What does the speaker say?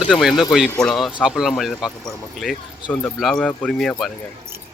அடுத்து நம்ம என்ன கோயிலுக்கு போகலாம், சாப்பிடலாமா இல்லைன்னு பார்க்க போகிற மக்களே. ஸோ இந்த பிளாகை பொறுமையாக பாருங்கள்.